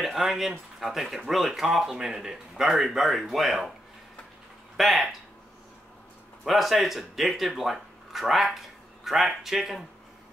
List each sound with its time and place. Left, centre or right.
0.0 s speech: centre
4.7 s speech: centre
6.4 s speech: centre